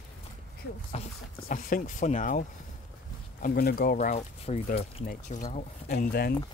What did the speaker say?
Cool. I think for now, I'm going to go route through the nature route and then